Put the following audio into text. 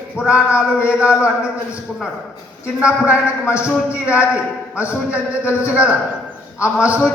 పురాణాలు వేదాలు అన్నీ తెలుసుకున్నాడు. చిన్నప్పుడు ఆయనకు మశూచి వ్యాధి, మశూచి అంటే తెలుసు కదా, ఆ మశూచి.